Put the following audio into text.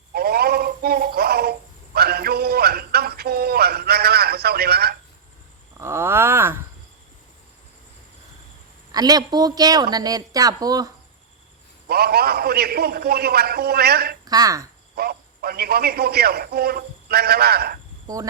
โอ้ ปู่ขอเอาอันอยู่อันน้ำปูอันนาคราชมื้อเช้านี่ละ อ๋อ อันเลขปู่แก้วนั่นเนี่ยจ้าปู่ บ่ ปู่นี่ ปู่อยู่วัดปู่แหม ค่ะ บ่ อันนี้บ่มีปู่แก้ว ปู่นาคราช ปู่น